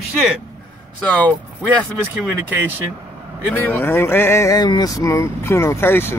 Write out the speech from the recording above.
Shit. So we had some miscommunication. And then ain't miscommunication.